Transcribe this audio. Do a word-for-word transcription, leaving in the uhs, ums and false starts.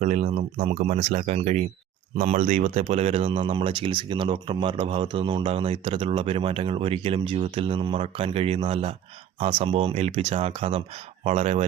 നിന്നും നമുക്ക് മനസ്സിലാക്കാൻ കഴിയും. നമ്മൾ ദൈവത്തെ പോലെ കരുതുന്ന, നമ്മളെ ചികിത്സിക്കുന്ന ഡോക്ടർമാരുടെ ഭാഗത്തു നിന്നും ഉണ്ടാകുന്ന ഇത്തരത്തിലുള്ള പെരുമാറ്റങ്ങൾ ഒരിക്കലും ജീവിതത്തിൽ നിന്നും മറക്കാൻ കഴിയുന്നതല്ല. ആ സംഭവം ഏൽപ്പിച്ച ആഘാതം വളരെ.